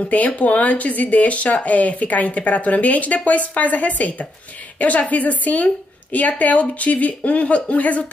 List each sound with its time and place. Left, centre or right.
0.4 s speech: left